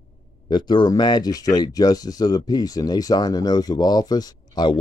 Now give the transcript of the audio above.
If they're a magistrate, justice of the peace, and they sign an oath of office, I